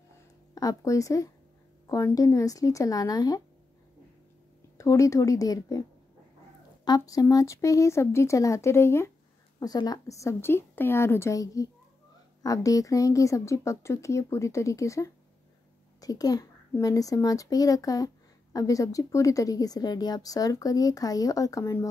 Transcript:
आपको इसे कॉन्टिन्यूसली चलाना है थोड़ी थोड़ी देर पे। आप सिम आंच पे ही सब्जी चलाते रहिए और सब्जी तैयार हो जाएगी। आप देख रहे हैं कि सब्जी पक चुकी है पूरी तरीके से। ठीक है, मैंने सिम आंच पे ही रखा है। अभी सब्जी पूरी तरीके से रेडी है। आप सर्व करिए, खाइए और कमेंट बॉक्स।